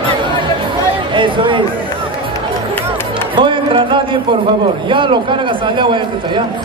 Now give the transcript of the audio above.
Eso es. No entra nadie, por favor. Ya lo cargas allá, wayqicha, ya.